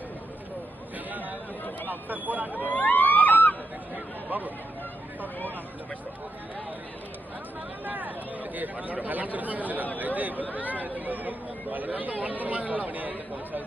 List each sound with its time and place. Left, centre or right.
1.9 s speech: right
2.6 s vehicle: left
3.9 s chatter: right
7.9 s speech: right